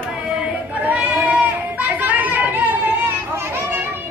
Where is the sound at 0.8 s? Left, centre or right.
Right.